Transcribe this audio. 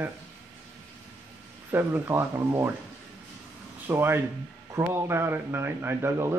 At 7 o'clock in the morning. So I crawled out at night and I dug a little.